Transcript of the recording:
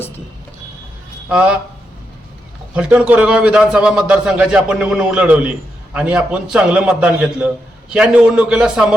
फलटण कोरेगाव विधानसभा मतदारसंघाची आपण निवडणूक लढवली आणि आपण चांगलं मतदान घेतलं. ह्या निवडणुकीला.